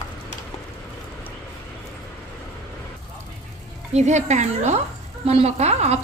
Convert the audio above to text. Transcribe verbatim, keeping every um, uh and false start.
ఇదే ప్యాన్లో మనం ఒక హాఫ్.